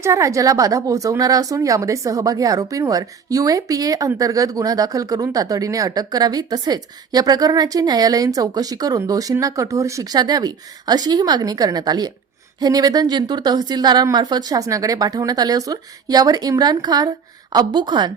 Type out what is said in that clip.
राज्याला बाधा पोहोचवणारा असून यामध्ये सहभागी आरोपींवर UAPA अंतर्गत गुन्हा दाखल करून तातडीने अटक करावी, तसेच या प्रकरणाची न्यायालयीन चौकशी करून दोषींना कठोर शिक्षा द्यावी, अशीही मागणी करण्यात आली आहे. हे निवेदन जिंतूर तहसीलदारांमार्फत शासनाकडे पाठवण्यात आले असून यावर इम्रान खान, अब्बू खान.